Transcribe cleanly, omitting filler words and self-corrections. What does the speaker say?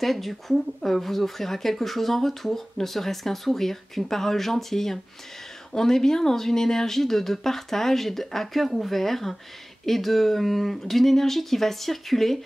Peut-être du coup vous offrira quelque chose en retour, ne serait-ce qu'un sourire, qu'une parole gentille. On est bien dans une énergie de partage et à cœur ouvert et d'une énergie qui va circuler.